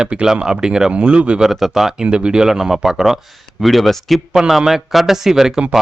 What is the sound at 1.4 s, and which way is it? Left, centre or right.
Speech, centre.